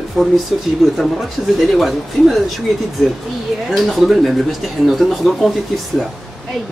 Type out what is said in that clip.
ال fournisseur تيجيبوا له حتى مراكش، زاد عليه واحد القيمة شوية تيتزاد. حنا ناخذوا من المعمل باش تحنا وتناخذوا ال quantité في السلعة.